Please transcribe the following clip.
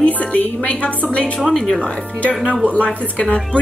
Recently, you may have some later on in your life. You don't know what life is going to bring.